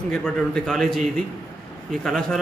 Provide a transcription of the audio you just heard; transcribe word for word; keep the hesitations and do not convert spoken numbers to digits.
ఏర్పడినటువంటి కాలేజీ ఇది. ఈ కళాశాల.